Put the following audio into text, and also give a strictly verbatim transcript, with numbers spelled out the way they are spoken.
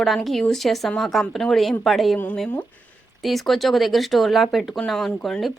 Use చేస్తాము. ఆ company కూడా ఏం పడేయము మేము. తీసుకొచ్చి ఒక దగ్గర స్టోర్లా పెట్టుకున్నాం అనుకోండి.